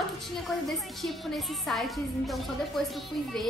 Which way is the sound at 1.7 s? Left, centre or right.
Centre.